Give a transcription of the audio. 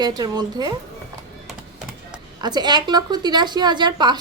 এটার মধ্যে। আচ্ছা, 1,83,500।